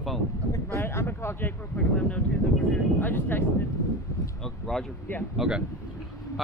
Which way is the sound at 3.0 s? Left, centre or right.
Left.